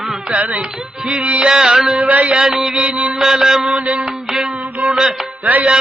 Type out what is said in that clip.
தனை சிறிய அணுவை அணிவி நின்மலமு நெஞ்சுங்குண.